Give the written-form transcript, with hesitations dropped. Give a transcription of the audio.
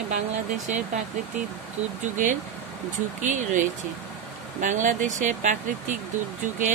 বাংলাদেশের প্রাকৃতিক দুর্যোগের ঝুঁকি রয়েছে। বাংলাদেশে প্রাকৃতিক দুর্যোগের।